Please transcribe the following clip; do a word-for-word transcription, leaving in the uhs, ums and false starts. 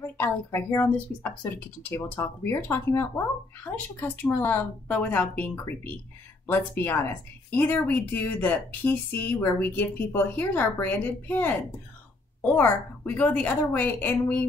Allie Craig here on this week's episode of Kitchen Table Talk. We are talking about, well, how to show customer love, but without being creepy. Let's be honest. Either we do the P C where we give people, here's our branded pin, or we go the other way and we